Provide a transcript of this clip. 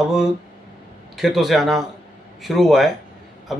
अब खेतों से आना शुरू हुआ है।